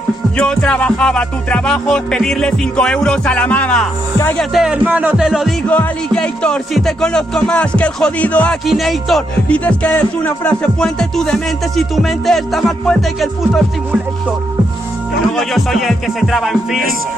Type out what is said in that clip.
Yo trabajaba, tu trabajo es pedirle 5 euros a la mama. Cállate, hermano, te lo digo, Alligator. Si te conozco más que el jodido Akinator. Dices que es una frase puente, tu demente, si tu mente está más puente que el puto Simulator. Y luego yo soy el que se traba, en fin.